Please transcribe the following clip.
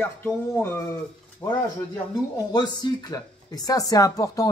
Carton, voilà, je veux dire, nous, on recycle. Et ça, c'est important.